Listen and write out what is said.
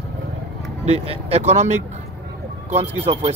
The economic countries of West.